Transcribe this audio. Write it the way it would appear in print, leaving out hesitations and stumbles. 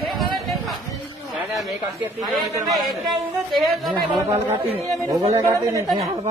නෑ නෑ මේ කට්ටියත් ඉන්නවා මෙතන බලන්න. එක වුණොත් එහෙම තමයි. මේ හලපාල කට්ටිය ඕගොල්ලෝ කට්ටිය නේ මේ.